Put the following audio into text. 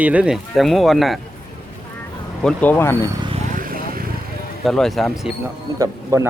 เลยนี่แตงโมอ่อนน่ะ ฝนตกว่าหั่นนี่ ก็130เนาะมันก็บ่เน่า